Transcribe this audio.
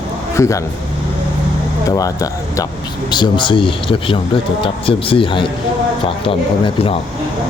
คือกัน แต่ว่าจะจับเซียมซีเด้อพี่น้องเด้อ จะจับเซียมซีให้ฝากตอนพ่อแม่พี่น้อง